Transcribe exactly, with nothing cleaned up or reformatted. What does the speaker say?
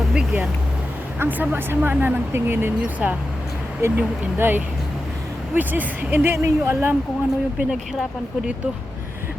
Pagbigyan, ang sama-sama na ng tingin ninyo sa inyong inday. Which is, hindi ninyo alam kung ano yung pinaghirapan ko dito.